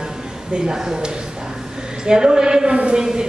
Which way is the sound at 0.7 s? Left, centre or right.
Centre.